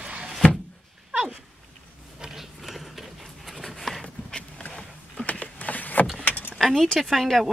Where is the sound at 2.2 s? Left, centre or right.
Centre.